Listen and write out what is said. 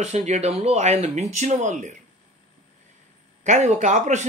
చేయడంలో ఆయన మించిన వాళ్ళు లేరు. కానీ ఒక ఆపరేషన్